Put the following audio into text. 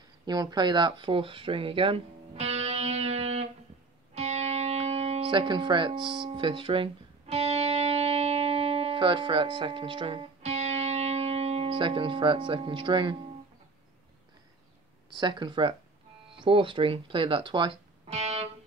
You want to play that fourth string again. Second fret, fifth string. Third fret, second string. Second fret, second string. Second fret, fourth string. Play that twice.